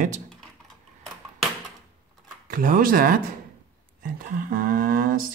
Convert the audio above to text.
Close that, and just